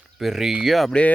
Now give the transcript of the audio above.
பெரிய அப்படியே.